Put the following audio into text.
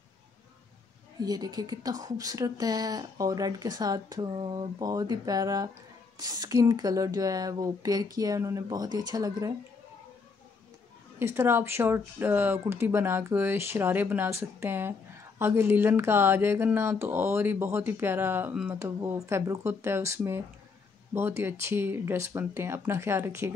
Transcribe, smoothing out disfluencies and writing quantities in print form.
ये देखिए कितना खूबसूरत है और रेड के साथ बहुत ही प्यारा स्किन कलर जो है वो पेयर किया है उन्होंने, बहुत ही अच्छा लग रहा है। इस तरह आप शॉर्ट कुर्ती बना के शरारे बना सकते हैं। आगे लीलन का आ जाएगा ना तो और ही बहुत ही प्यारा मतलब वो फैब्रिक होता है, उसमें बहुत ही अच्छी ड्रेस बनते हैं। अपना ख्याल रखिएगा।